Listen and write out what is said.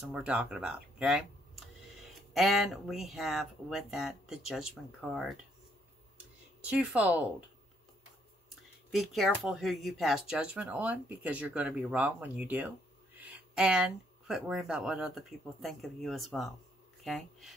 We're talking about, okay? And we have with that the Judgment card. Twofold. Be careful who you pass judgment on, because you're going to be wrong when you do. And quit worrying about what other people think of you as well, okay?